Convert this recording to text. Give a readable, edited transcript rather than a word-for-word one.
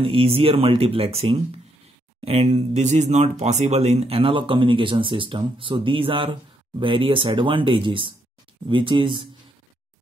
Easier multiplexing, and this is not possible in analog communication system. So these are various advantages which is